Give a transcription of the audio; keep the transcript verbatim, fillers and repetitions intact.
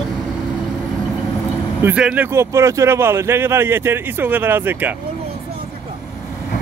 Üzerindeki operatöre bağlı. Ne kadar yeter ise o kadar az yakar. Volvo olsa az yakar.